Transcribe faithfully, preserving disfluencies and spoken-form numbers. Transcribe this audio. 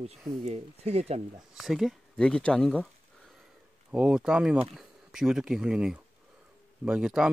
지금 이게 세 개짜입니다. 세 개? 네 개째 아닌가? 어우, 땀이 막 비오듣게 흘리네요. 막 이게 땀.